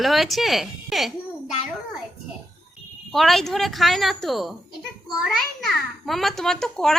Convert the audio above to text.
ভালো হয়েছে? দারুণ হয়েছে। কড়াই ধরে খায় না তো। এটা কড়াই না। মামা, তোমার তো কড়াই।